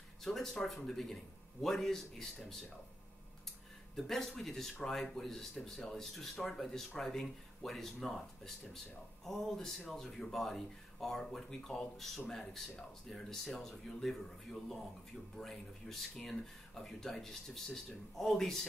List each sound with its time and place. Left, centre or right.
0.2 s speech: centre
3.9 s speech: centre